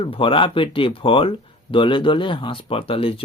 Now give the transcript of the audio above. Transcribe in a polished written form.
ভরা পেটে ফল, দলে দলে হাসপাতালে।